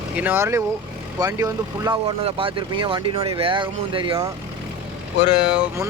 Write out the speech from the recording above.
இன்ன வரலையும் வண்டி வந்து ஃபுல்லாக ஓடினதை பார்த்துருப்பீங்க. வண்டியினுடைய வேகமும் தெரியும். ஒரு முன்ன.